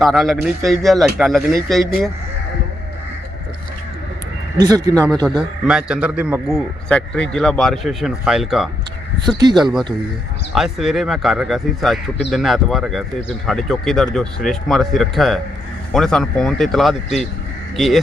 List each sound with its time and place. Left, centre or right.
0.0 s a man's voice: centre
4.5 s speech: centre
5.2 s a man's voice: centre
9.3 s speech: centre
10.5 s a man's voice: centre